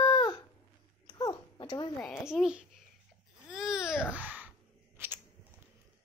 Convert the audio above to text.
Oh, macam mana saya kat sini?